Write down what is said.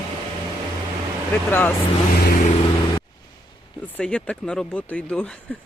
Прекрасно. Це я так на роботу йду.